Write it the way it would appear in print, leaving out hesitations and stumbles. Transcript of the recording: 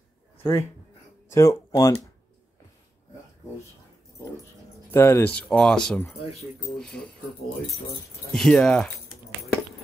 3, 2, 1. Yeah, it glows. That is awesome. Actually, it glows purple light does. Yeah.